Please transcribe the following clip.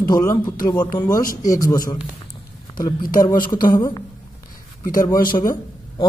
ধরলাম পুত্রের বর্তমান বয়স এক্স বছর, তাহলে পিতার বয়স কত হবে? পিতার বয়স হবে।